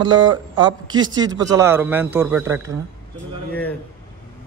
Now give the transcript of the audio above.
मतलब आप किस चीज़ पर चला रहे हो मेन तौर पे ट्रैक्टर में? ये।